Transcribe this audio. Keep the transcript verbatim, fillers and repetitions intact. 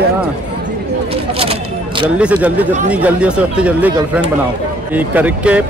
ना जल्दी से जल्दी, जितनी जल्दी हो सके उतनी जल्दी गर्लफ्रेंड बनाओ। ये करके।